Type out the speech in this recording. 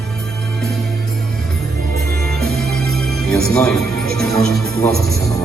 Я знаю, що можу покластися на.